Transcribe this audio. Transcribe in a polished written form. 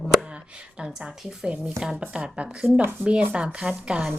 มา หลังจากที่เฟดมีการประกาศปรับขึ้นดอกเบี้ยตามคาดการณ์